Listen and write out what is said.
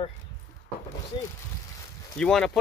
We'll see. You want to put